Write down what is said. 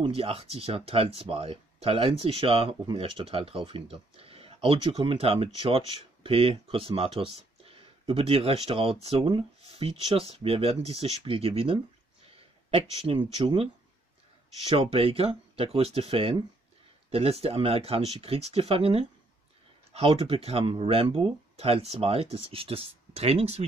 Und die 80er Teil 2. Teil 1 ist ja auf dem ersten Teil drauf hinter. Audiokommentar mit George P. Cosmatos. Über die Restauration, Features, wir werden dieses Spiel gewinnen, Action im Dschungel, Shaw Baker, der größte Fan, der letzte amerikanische Kriegsgefangene, How to Become Rambo, Teil 2, das ist das Trainingsvideo.